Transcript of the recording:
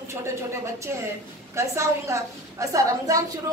छोटे छोटे बच्चे हैं, कैसा होगा? ऐसा रमजान शुरू।